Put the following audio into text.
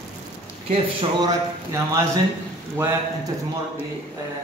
كيف شعورك يا مازن وأنت تمر؟